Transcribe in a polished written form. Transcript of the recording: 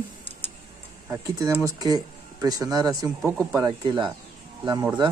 Aquí tenemos que presionar así un poco para que la mordaza.